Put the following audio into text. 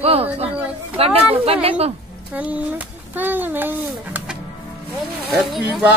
କହ, କହ। ବାର୍ଥଡେ କହ, ବାର୍ଥଡେ କହ। Happy.